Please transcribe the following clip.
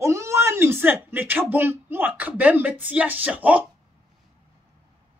Ɔno ara nim sɛ ne twa bɔn na waka bɛrima ti ahyɛ hɔ.